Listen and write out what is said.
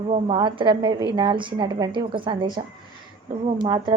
మాత్రమే వినాల్సినటువంటి ఒక సందేశం. నువ్వు మాత్రమే.